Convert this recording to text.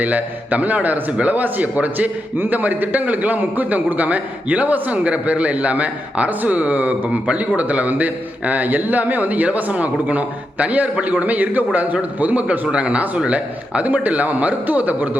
தமிழ்நாடு அரசு விலைவாசியை குறைச்சி இந்த மாதிரி திட்டங்களுக்கெல்லாம் முக்கியத்துவம் கொடுக்காம இலவசங்கிற பேரில் இல்லாமல் அரசு பள்ளிக்கூடத்தில் வந்து எல்லாமே வந்து இலவசமாக கொடுக்கணும். தனியார் பள்ளிக்கூடமே இருக்கக்கூடாதுன்னு சொல்லிட்டு பொதுமக்கள் சொல்கிறாங்க, நான் சொல்லலை. அது மட்டும் இல்லாமல் மருத்துவத்தை பொறுத்த